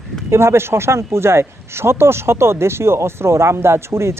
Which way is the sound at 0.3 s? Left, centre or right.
Right.